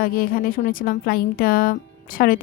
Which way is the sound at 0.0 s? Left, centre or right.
Left.